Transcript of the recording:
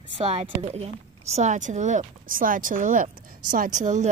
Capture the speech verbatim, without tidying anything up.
Slide to the again. Slide to the left, slide to the left, slide to the left.